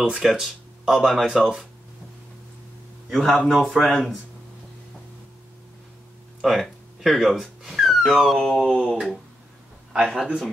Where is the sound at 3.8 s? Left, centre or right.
Centre.